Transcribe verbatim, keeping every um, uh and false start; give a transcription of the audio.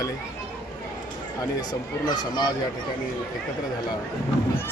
आणि संपूर्ण समाज या ठिकाणी एकत्र झाला.